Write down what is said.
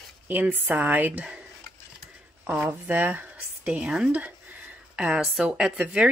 Inside of the stand. So at the very